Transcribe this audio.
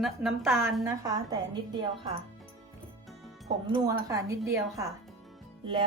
น้ำตาลนะคะ แต่นิดเดียวค่ะ ผงนัวค่ะ นิดเดียวค่ะ แล้ว